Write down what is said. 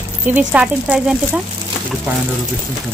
ఇవి starting price ఏంటి sir? ఇది 500 రూపీస్ నుంచి.